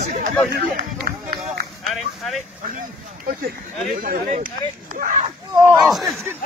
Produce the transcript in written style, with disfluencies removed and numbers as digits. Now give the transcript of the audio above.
Allez, allez. Ok. Allez, allez, allez. Oh.